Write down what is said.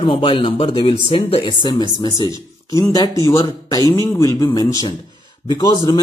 Mobile number, they will send the SMS message. In that your timing will be mentioned. Because remember,